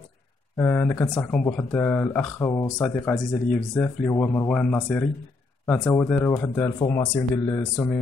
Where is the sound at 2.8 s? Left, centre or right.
Centre.